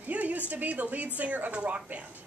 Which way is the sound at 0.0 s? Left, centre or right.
Right.